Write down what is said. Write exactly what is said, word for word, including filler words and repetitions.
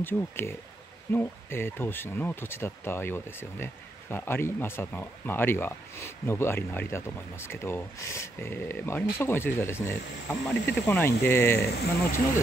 城家の、えー、当主の土地だったようですよね。有政の、まあ、有は信有の有だと思いますけど、えーまあ、有政公についてはですね、あんまり出てこないんで、まあ、後のです。